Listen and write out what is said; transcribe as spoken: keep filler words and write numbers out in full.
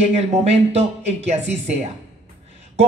En el momento en que así sea.